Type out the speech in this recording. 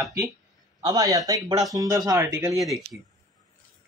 आपकी। अब आ जाता है एक बड़ा सुंदर सा आर्टिकल, ये देखिए।